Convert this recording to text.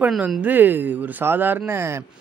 வந்து ஒரு சாதாரண.